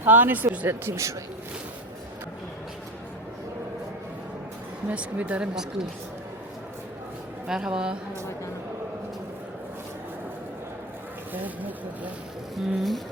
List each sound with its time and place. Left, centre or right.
0.0 s speech: right
4.9 s speech: right
7.4 s speech: centre
11.4 s speech: right
12.5 s speech: centre